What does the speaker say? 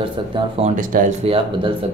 कर सकते हैं और फॉन्ट स्टाइल्स भी आप बदल सकते हैं।